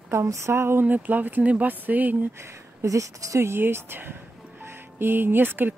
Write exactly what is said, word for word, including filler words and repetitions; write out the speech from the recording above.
Там сауны, плавательные бассейны. Здесь это все есть. И несколько